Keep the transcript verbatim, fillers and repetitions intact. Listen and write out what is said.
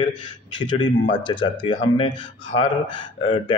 खिचड़ी much जाती है। हमने हर।